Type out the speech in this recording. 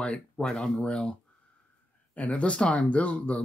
Right on the rail. And at this time, the